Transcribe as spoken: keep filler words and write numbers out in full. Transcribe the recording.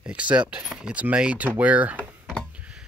Except it's made to where